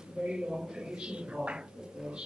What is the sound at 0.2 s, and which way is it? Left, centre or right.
A man's voice, right.